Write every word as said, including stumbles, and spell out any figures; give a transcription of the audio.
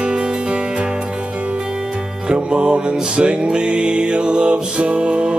Come on and sing me a love song.